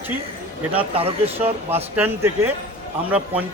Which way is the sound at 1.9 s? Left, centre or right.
Centre.